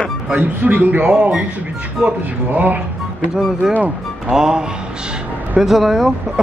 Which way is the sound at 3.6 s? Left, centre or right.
Centre.